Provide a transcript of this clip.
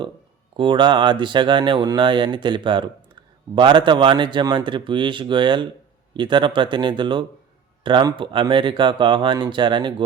కూడా ఆ దిశగానే ఉన్నాయని తెలిపారు. భారత వాణిజ్య మంత్రి పీయూష్ గోయల్, ఇతర ప్రతినిధులు ట్రంప్ అమెరికాకు ఆహ్వానించారని.